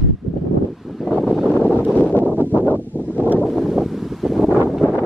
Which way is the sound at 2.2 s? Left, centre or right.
Right.